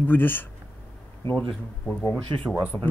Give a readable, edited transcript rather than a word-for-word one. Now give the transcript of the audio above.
Будешь. Ну, вот здесь помощь есть у вас, например.